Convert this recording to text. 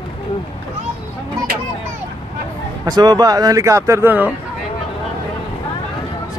Nasa baba ng helicopter doon, oh.